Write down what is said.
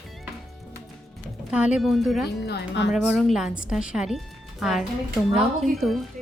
তাহলে বন্ধুরা, আমরা বরং লাঞ্চটা সারি, আর তোমরাও কিন্তু।